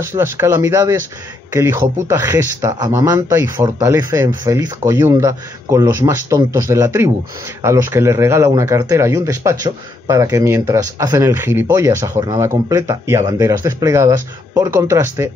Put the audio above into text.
Las calamidades que el hijoputa gesta, amamanta y fortalece en feliz coyunda con los más tontos de la tribu, a los que les regala una cartera y un despacho para que mientras hacen el gilipollas a jornada completa y a banderas desplegadas, por contraste,